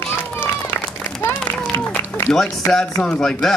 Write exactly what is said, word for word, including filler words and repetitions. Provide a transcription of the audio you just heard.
If you like sad songs like that,